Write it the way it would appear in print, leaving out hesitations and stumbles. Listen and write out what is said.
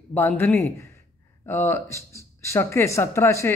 बांधणी शके 1700.